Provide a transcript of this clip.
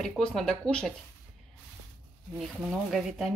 Абрикос надо кушать. В них много витаминов.